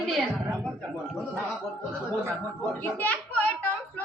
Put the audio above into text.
Indian. Itaco atom.